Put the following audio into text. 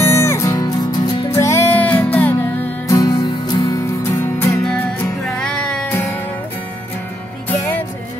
The red letters, then the grass began to.